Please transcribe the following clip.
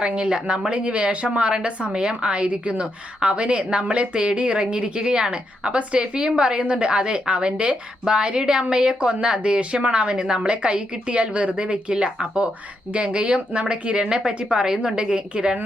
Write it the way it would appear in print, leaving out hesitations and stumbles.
ഇറങ്ങില്ല, നമ്മളിനി വേഷം മാറേണ്ട സമയം ആയിരിക്കുന്നു, അവന് നമ്മളെ തേടി ഇറങ്ങിയിരിക്കുകയാണ്. അപ്പൊ സ്റ്റെഫിയും പറയുന്നുണ്ട്, അതെ അവന്റെ ഭാര്യയുടെ അമ്മയെ കൊന്ന ദേഷ്യമാണ് അവന്, നമ്മളെ കൈ കിട്ടിയാൽ വെറുതെ വെക്കില്ല. അപ്പോൾ ഗംഗയും നമ്മുടെ കിരണിനെ പറ്റി പറയുന്നുണ്ട്. കിരൺ.